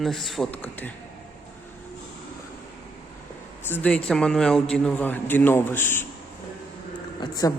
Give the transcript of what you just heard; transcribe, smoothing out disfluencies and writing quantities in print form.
Не сфоткати. Це, здається, Мануел Діновиш. А це